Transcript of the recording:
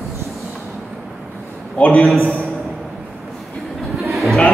Audience.